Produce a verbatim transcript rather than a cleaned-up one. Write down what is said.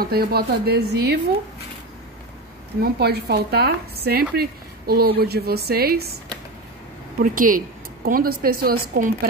Aí eu boto adesivo, não pode faltar, sempre o logo de vocês, porque quando as pessoas comprarem,